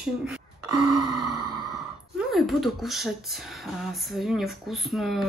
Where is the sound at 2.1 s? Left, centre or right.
Centre.